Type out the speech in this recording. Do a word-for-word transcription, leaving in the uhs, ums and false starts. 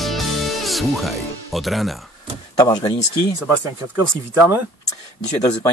Słuchaj od rana. Tomasz Galiński. Sebastian Kwiatkowski, witamy. Dzisiaj, drodzy Państwo,